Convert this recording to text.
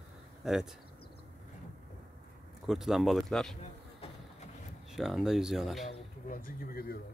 Evet. Kurtulan balıklar şu anda yüzüyorlar. Kurtuldular, gibi gidiyorlar.